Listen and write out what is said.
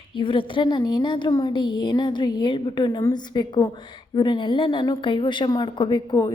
ಇವ್ರ ಹತ್ರ ನಾನು ಏನಾದರೂ ಮಾಡಿ ಏನಾದರೂ ಹೇಳ್ಬಿಟ್ಟು ನಂಬಿಸ್ಬೇಕು, ಇವರನ್ನೆಲ್ಲ ನಾನು ಕೈವಶ ಮಾಡ್ಕೋಬೇಕು.